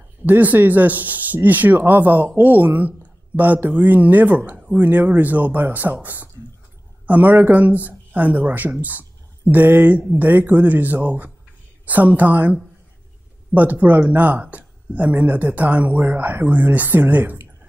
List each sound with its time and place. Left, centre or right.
0.2 s speech: right
7.1 s speech: right
13.6 s speech: right